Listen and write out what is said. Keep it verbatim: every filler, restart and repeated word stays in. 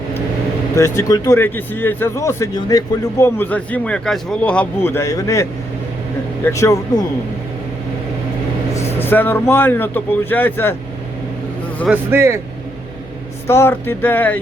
Тобто ті культури, які сіються з осені, в них по-любому за зиму якась волога буде. І вони, якщо, ну, все нормально, то виходить, з весни старт іде.